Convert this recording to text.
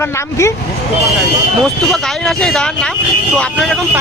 নাম কি? মোস্তফা গাইন আছে এই দাদার নাম। তো আপনারা এরকম।